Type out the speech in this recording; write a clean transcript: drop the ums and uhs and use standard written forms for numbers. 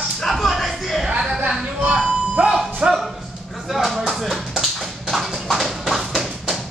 Работай здесь! Да-да-да, на него! Красавчик! Бойцы.